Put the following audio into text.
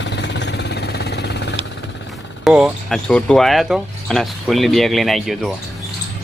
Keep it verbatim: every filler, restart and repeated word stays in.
તો આ છોટું આવ્યા તો અને સ્કૂલની બેગ લઈને આવી ગયો, જુઓ.